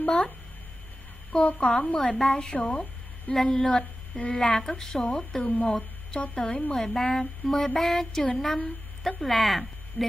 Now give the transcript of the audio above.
Bớt. Cô có 13 số, lần lượt là các số từ 1 cho tới 13. 13 trừ 5 tức là.